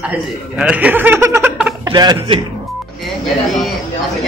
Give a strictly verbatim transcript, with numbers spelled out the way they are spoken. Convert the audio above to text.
Asik. Asik. Oke, jadi nasinya.